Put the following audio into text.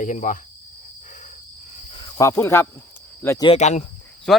เห็นบ่ ขอบคุณครับ แล้วเจอกัน